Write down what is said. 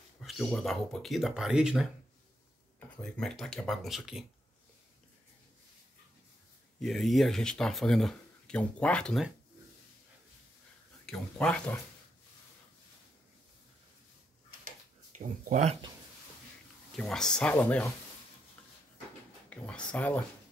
Afastei o guarda-roupa aqui da parede, né? Olha aí como é que tá aqui a bagunça aqui. E aí a gente tá fazendo... Aqui é um quarto, né? Aqui é um quarto, ó. Aqui é um quarto. Aqui é uma sala, né, ó. Aqui é uma sala.